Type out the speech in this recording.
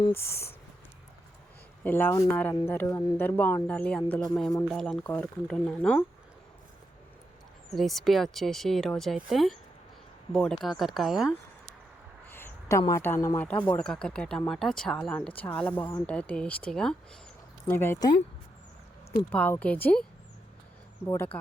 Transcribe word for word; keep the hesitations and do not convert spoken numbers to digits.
ఎలా ఉన్నారు అందరూ? అందరూ బాగుండాలి, అందులో మేము ఉండాలని కోరుకుంటున్నాను. రెసిపీ వచ్చేసి ఈరోజైతే బోడకాకరకాయ టమాటా అన్నమాట. బోడకాకరకాయ టమాటా చాలా అంటే చాలా బాగుంటుంది టేస్టీగా. ఇవైతే పావు కేజీ బోడకా.